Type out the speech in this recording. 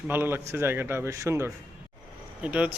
ভালো লাগছে জায়গাটা, বেশ সুন্দর। এটা হচ্ছে।